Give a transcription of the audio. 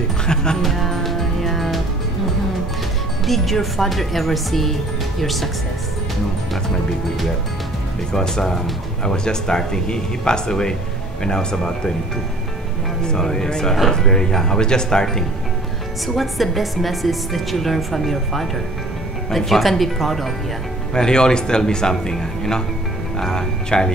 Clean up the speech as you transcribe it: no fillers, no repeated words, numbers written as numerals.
Yeah. Did your father ever see your success? No, that's my big regret because I was just starting. He passed away when I was about 22. So Wow, you were very young. I was very young. I was just starting. So what's the best message that you learned from your father that you can be proud of? Yeah. Well, he always tell me something, Charlie.